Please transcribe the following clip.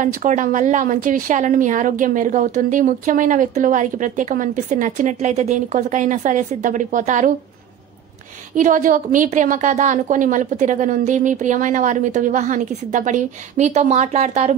పంచుకోవడం వల్ల మంచి విషయాలను మీ ఆరోగ్యం మెరుగవుతుంది. ముఖ్యమైన వ్యక్తులు వారికి ప్రత్యేకం అనిపిస్తే నచ్చినట్లయితే దేనికోసమైనా సరే సిద్ధపడిపోతారు. ఈ రోజు మీ ప్రేమ కథ అనుకోని మలుపు తిరగనుంది. మీ ప్రియమైన వారు మీతో వివాహానికి సిద్ధపడి మీతో మాట్లాడతారు.